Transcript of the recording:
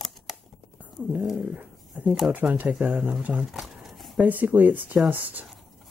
Oh no, I think I'll try and take that out another time. Basically, it's just